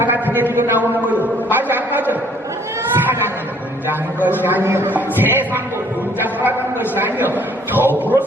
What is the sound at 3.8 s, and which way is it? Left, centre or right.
A man's voice, right.